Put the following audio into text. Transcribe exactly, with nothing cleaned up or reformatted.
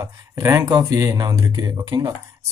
Rank of ஏ என்ன வந்திருக்கு, ஓகேங்களா?